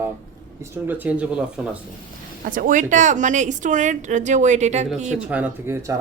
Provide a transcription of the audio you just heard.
স্টোনগুলো changeable option আছে। আচ্ছা, ওয়েটটা মানে স্টোনের যে ওয়েট, এটা কি? এগুলো হচ্ছে 6 আনা থেকে 4।